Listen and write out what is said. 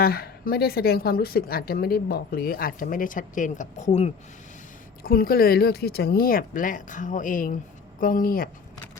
ไม่ได้แสดงความรู้สึกอาจจะไม่ได้บอกหรืออาจจะไม่ได้ชัดเจนกับคุณ คุณก็เลยเลือกที่จะเงียบและเขาเองก็เงียบ